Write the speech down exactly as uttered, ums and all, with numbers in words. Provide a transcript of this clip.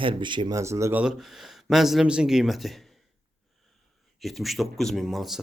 Hər bir şey mənzildə qalır. Mənzilimizin qiyməti yetmiş doqquz min manat.